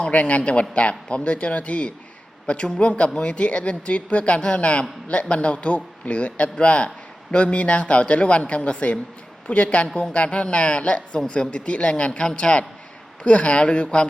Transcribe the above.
แรงงานจังหวัดตากพร้อมด้วยเจ้าหน้าที่ ประชุมร่วมกับมูลนิธิแอดเวนติสเพื่อการพัฒนาและบรรเทาทุกข์หรือแอดราโดยมีนางสาวจรุวรรณคำเกษม ผู้จัดการโครงการพัฒนาและส่งเสริมสิทธิแรงงานข้ามชาติ เพื่อหารือความ